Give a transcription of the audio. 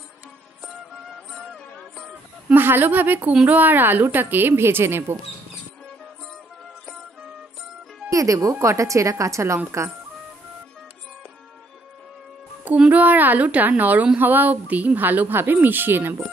ভালোভাবে কুমড়ো আর আলুটাকে ভেজে নেব। দিয়ে দেব কটা চেরা কাঁচা লঙ্কা। কুমড়ো আর আলুটা নরম হওয়া অবধি ভালোভাবে মিশিয়ে নেব।